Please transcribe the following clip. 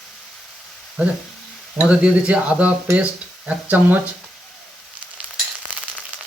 ঠিক আছে? আমাদের দিয়ে দিচ্ছি আদা পেস্ট 1 চামচ।